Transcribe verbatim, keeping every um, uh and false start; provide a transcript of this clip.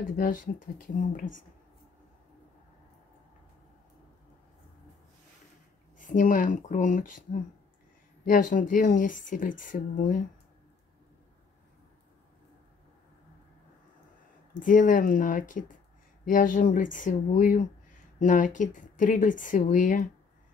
Вяжем таким образом. Снимаем кромочную, вяжем две вместе лицевую, делаем накид, вяжем лицевую, накид, три лицевые.